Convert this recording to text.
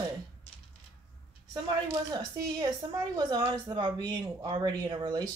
Somebody wasn't, see, yeah, somebody wasn't honest about being already in a relationship.